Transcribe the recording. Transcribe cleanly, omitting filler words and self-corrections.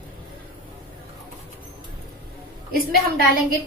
इसमें हम डालेंगे